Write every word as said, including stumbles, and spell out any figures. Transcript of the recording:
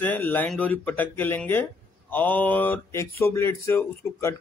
Line डोरी पटक के लेंगे और एक्सो ब्लेड से उसको कट।